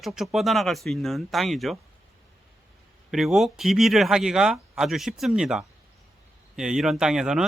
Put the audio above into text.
쭉쭉 뻗어나갈 수 있는 땅이죠. 그리고 기비를 하기가 아주 쉽습니다. 예, 이런 땅에서는.